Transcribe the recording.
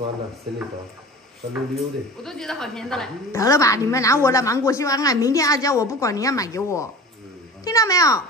酸的，心里头酸溜溜的。我都觉得好甜的嘞。得了吧，你们拿我的芒果西瓜爱，明天阿娇我不管，你要买给我，听到没有？